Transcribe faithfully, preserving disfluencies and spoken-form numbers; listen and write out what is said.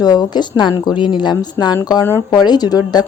বাবুকে স্নান করিয়ে নিলাম। স্নান করানোর পরেই জুডোর।